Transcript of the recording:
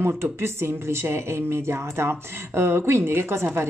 Molto più semplice e immediata. Quindi che cosa faremo?